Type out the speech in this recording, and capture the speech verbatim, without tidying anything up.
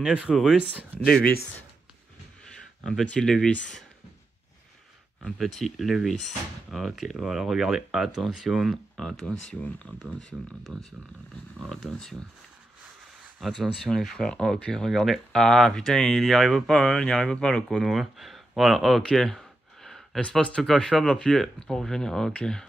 Nephrurus Lewis. Un petit Lewis. Un petit Lewis. Ok, voilà, regardez. Attention, attention, attention, attention, attention. Attention les frères. Ok, regardez. Ah putain, il n'y arrive pas, hein, il n'y arrive pas le cono. Hein. Voilà, ok. Espace stockage faible, appuyez pour venir. Ok.